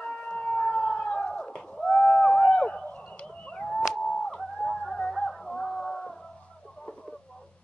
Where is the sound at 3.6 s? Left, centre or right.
Centre.